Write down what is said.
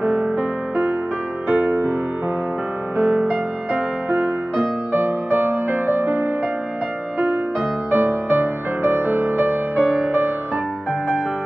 (no speech)